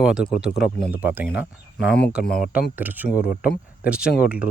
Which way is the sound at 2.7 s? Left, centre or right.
Centre.